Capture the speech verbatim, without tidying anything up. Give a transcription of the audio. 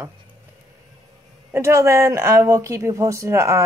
Until then, I will keep you posted on.